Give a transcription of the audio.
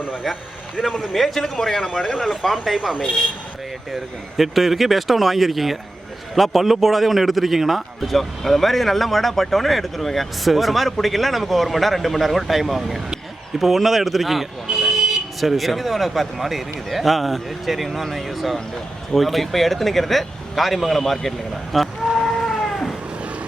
பண்ணுவாங்க. இது நமக்கு மேய்ச்சலுக்கு முறையான மாடுகள், நல்ல ஃபார்ம் டைப் அமையுங்க. ஒரு 8 இருக்குங்க. 8 இருக்குது. பெஸ்ட்டாக ஒன்று வாங்கியிருக்கீங்க. இல்லை பல்லு போடாதே ஒன்று எடுத்திருக்கீங்கண்ணா. பிடிச்சோம். அந்த மாதிரி இது நல்ல மாடாக பட்டோன்னே எடுத்துருவாங்க. ஒரு மாதிரி பிடிக்கல நமக்கு 1 மணி நேரம் 2 மணி நேரம் கூட டைம் ஆகுங்க. இப்போ ஒன்று தான் எடுத்திருக்கீங்க. சரி சரி. இருக்குது, ஒரு 10 மாடு இருக்குது. ஆ. சரி, இன்னொன்று யூஸ் ஆகும். ஓகே. நம்ம இப்போ எடுத்து நிற்கிறது காரிமங்கலம் மார்க்கெட்லங்கண்ணா. ஆ.